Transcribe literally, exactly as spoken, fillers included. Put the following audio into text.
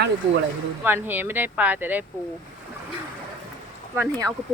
หรือปูอะไรไม่รู้ หวานแหไม่ได้ปลาแต่ได้ปู วันเฮเอากระปู